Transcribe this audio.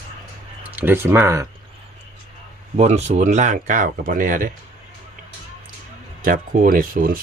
เดี๋ยวสิมา บน0ล่าง9กับแน่เด้ จับคู่ใน0